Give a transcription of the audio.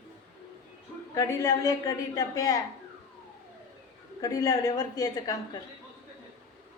कडी लावले, कडी टप्प्या कडी लावले, वरती यायचं काम कर.